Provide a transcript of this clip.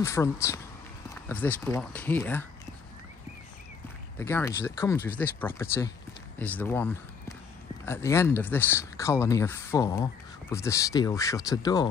In front of this block here, the garage that comes with this property is the one at the end of this colony of four with the steel shutter door.